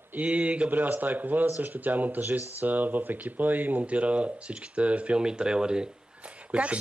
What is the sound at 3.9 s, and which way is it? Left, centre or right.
Speech, right.